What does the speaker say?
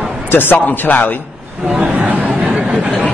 ចេះសក់មិនឆ្លើយ។